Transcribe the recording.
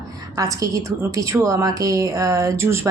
আজকে কিছু কিছু আমাকে জুস।